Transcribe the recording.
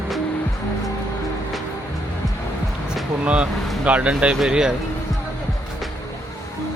पूर्ण garden type area आहे.